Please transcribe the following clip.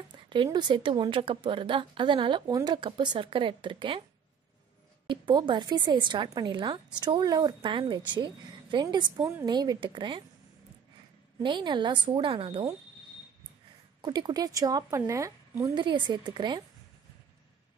ரெண்டும் சேர்த்து 1.5 கப் வருதா, அதனால் 1.5 கப்பு சர்க்கரை எடுத்திருக்கேன். இப்போது பர்ஃபி செய்ய ஸ்டார்ட் பண்ணிடலாம். ஸ்டோவில் ஒரு பேன் வச்சு 2 ஸ்பூன் நெய் விட்டுக்கிறேன். நெய் நல்லா சூடானதும் குட்டி குட்டியாக சாப் பண்ண முந்திரியை சேர்த்துக்கிறேன்.